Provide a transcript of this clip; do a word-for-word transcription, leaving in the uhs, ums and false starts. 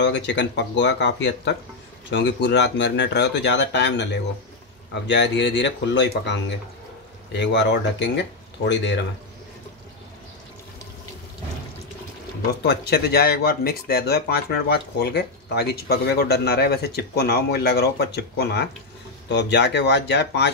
कि चिकन पक गया काफ़ी हद तक, क्योंकि पूरी रात मैरिनेट रहे तो ज़्यादा टाइम न लेगो। अब जाए धीरे धीरे खुल्लो ही पकाएंगे, एक बार और ढकेंगे थोड़ी देर में। दोस्तों अच्छे से जाए एक बार मिक्स दे दो है पाँच मिनट बाद खोल के, ताकि चिपकवे को डर ना रहे। वैसे चिपको ना हो, मुझे लग रहा हो पर चिपको ना है। तो अब जाके बाद जाए पाँच।